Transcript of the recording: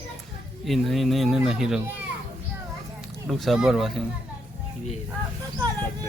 એને નહીં રહું, ડુસા ભરવા છે.